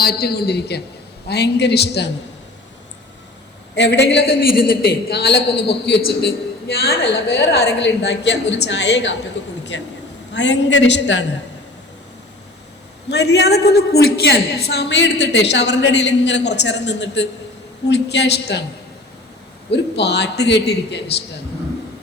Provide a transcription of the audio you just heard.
കാറ്റും കൊണ്ടിരിക്കാൻ ഭയങ്കര ഇഷ്ടമാണ്. എവിടെയെങ്കിലുമൊക്കെ ഒന്ന് ഇരുന്നിട്ടേ കാലൊക്കെ ഒന്ന് പൊക്കി വെച്ചിട്ട് ഞാനല്ല വേറെ ആരെങ്കിലും ഉണ്ടാക്കിയ ഒരു ചായ കാപ്പിയൊക്കെ കുടിക്കാൻ ഭയങ്കര ഇഷ്ടമാണ്. മര്യാദക്കൊന്ന് കുളിക്കാൻ സമയമെടുത്തിട്ടേ ഷവറിന്റെ അടിയിൽ ഇങ്ങനെ കുറച്ചു നേരം നിന്നിട്ട് കുളിക്കാൻ ഇഷ്ടമാണ്. ഒരു പാട്ട് കേട്ടിരിക്കാൻ ഇഷ്ടമാണ്.